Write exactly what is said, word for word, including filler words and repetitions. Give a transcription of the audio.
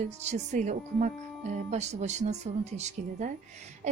Açısıyla okumak başlı başına sorun teşkil eder.